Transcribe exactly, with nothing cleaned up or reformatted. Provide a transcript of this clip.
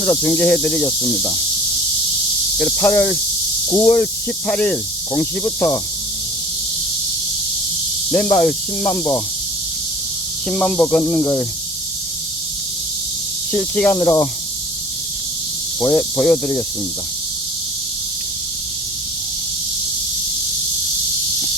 중계해 드리겠습니다. 그래서 팔월 구월 십팔 일 공시부터 맨발 십만 보, 십만 보 걷는 걸 실시간으로 보여, 보여드리겠습니다.